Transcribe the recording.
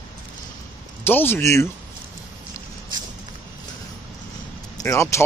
Those of you, and I'm talking